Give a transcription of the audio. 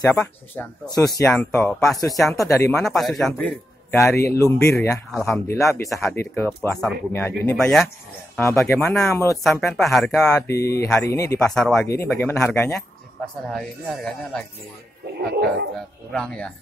Siapa? Susyanto. Susyanto. Pak Susyanto dari mana Pak Susyanto? Lumbir. Dari Lumbir ya. Alhamdulillah bisa hadir ke Pasar Bumiayu ini Pak ya. Bagaimana menurut sampean Pak harga di hari ini di Pasar Wage ini bagaimana harganya? Di pasar hari ini harganya lagi agak-agak kurang ya.